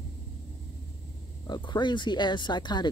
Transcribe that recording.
A crazy ass psychotic.